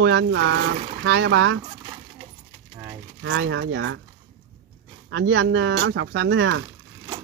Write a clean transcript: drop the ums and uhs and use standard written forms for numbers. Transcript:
Anh là 2 hay 3? 2. 2 hả? Dạ. Anh với anh áo sọc xanh đó ha.